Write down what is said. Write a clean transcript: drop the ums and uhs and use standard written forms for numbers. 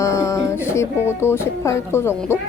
15도, 18도 정도?